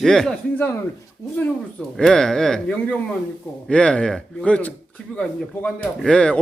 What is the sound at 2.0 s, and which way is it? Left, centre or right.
Speech, centre.